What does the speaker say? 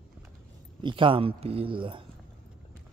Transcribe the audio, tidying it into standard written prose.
I campi, il.